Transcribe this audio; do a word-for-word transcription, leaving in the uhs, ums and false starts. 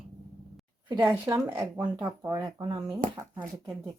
ফিরে আসলাম এক ঘন্টা পর। এখন আমি আপনাদেরকে।